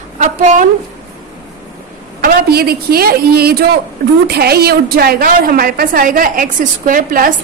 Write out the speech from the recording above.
Upon, अब आप ये देखिए ये जो रूट है ये उठ जाएगा और हमारे पास आएगा x square plus.